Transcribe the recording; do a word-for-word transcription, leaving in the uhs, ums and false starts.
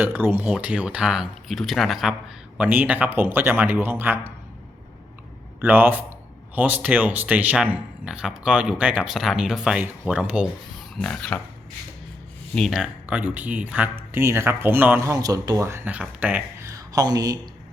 The Room Hotel ทาง YouTube Channel นะครับ วันนี้นะครับผมก็จะมารีวิวห้องพัก Loft Hostel Station นะครับ ก็อยู่ใกล้กับสถานีรถไฟหัวลำโพงนะครับ นี่นะก็อยู่ที่พักที่นี่นะครับ ผมนอนห้องส่วนตัวนะครับ แต่ห้องนี้